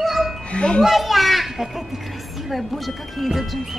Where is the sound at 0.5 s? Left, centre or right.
Left.